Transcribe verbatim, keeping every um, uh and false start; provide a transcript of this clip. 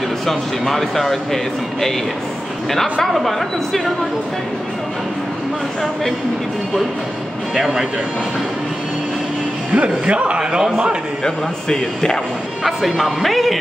Or some shit. Miley Cyrus had some ass. And I thought about it. I considered like, okay, you know, Miley Cyrus, maybe we can get this work. That one right there. Good God almighty. That's what I said, that one. I say, my man.